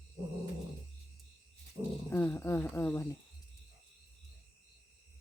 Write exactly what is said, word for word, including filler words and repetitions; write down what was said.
เออเออเออบัดนี้